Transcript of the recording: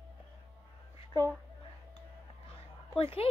Що? Окей.